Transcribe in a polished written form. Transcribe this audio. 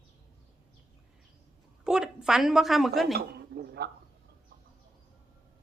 ปู่ฝันบ่คะเมื่อคืนนี่ 2 ทุ่มนี่เนาะ